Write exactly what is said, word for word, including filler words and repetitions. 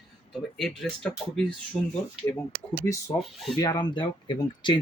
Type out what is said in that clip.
তবে এই ড্রেসটা খুবই সুন্দর এবং খুবই সফট, খুবই আরামদায়ক এবং চেঞ্জ।